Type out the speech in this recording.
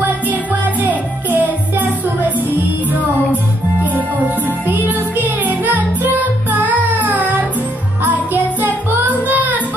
Cualquier cuate que sea su vecino, que con suspiros quieren atrapar a quien se ponga.